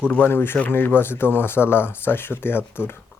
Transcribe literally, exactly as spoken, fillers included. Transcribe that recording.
কুরবানি বিষয়ক নির্বাচিত মাসালা চারশো তিয়াত্তর।